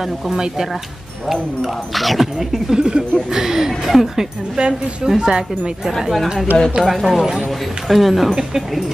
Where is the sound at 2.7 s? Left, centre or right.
Right; by 4.3 s centre.